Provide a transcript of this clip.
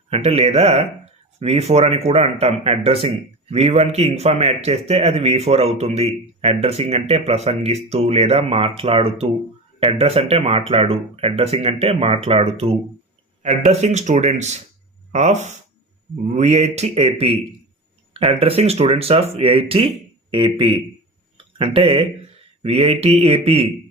అంటే లేదా V4 అని కూడా అంటాం. అడ్రసింగ్ V1కి ing form add చేస్తే అది V4 అవుతుంది. అడ్రసింగ్ అంటే ప్రసంగిస్తూ లేదా మాట్లాడుతూ. అడ్రస్ అంటే మాట్లాడు, అడ్రసింగ్ అంటే మాట్లాడుతూ. Addressing students of VIT AP. Addressing students of VIT AP అంటే విఐటిఏపి.